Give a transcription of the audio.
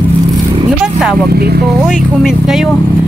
Ano bang tawag dito? Uy, comment kayo.